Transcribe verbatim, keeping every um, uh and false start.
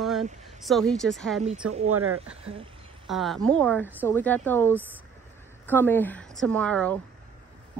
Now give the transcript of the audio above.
So he just had me to order uh, more. So we got those coming tomorrow.